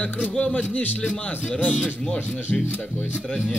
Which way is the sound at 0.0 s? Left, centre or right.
Left.